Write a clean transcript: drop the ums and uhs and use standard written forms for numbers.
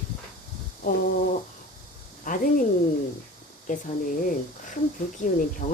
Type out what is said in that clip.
아드님께서는 큰 불기운인 병.